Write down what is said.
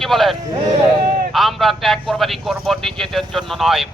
কি বলেন? আমরা ত্যাগ কোরবানি করব নিজেদের জন্য নয়।